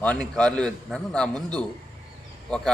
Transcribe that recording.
Morning కార్లు వెళ్తున్నాను. నా ముందు ఒక